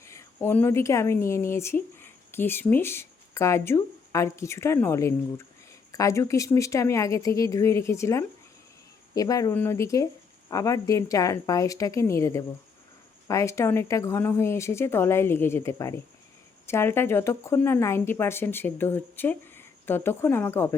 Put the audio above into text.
অন্যদিকে আমি নিয়ে নিয়েছি কিশমিশ, কাজু আর কিছুটা নলেন গুড়। কাজু কিশমিশটা আমি আগে থেকেই ধুয়ে রেখেছিলাম। এবার অন্যদিকে আবার দেন পায়েসটাকে নেড়ে দেব। পায়েসটা অনেকটা ঘন হয়ে এসেছে, তলায় লেগে যেতে পারে। চালটা যতক্ষণ না 90% সেদ্ধ হচ্ছে ততক্ষণ আমাকে অপেক্ষা।